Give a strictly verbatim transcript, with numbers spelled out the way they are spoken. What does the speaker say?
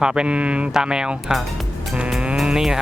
อ่าเป็นตาแมวอ่าอืมนี่นะ